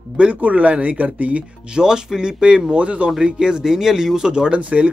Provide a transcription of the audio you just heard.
बिल्कुल रिलाई नहीं करती। Josh Philippe, Moises Henriques, Daniel Hughes और जॉर्डन सेल।